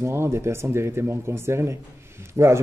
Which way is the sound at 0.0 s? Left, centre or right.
Right.